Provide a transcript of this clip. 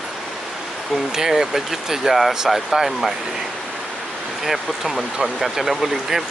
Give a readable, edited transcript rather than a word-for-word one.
กรุงเทพอยุธยาสายใต้ใหม่ กรุงเทพพุทธมณฑลกาญจนบุรีกรุงเทพ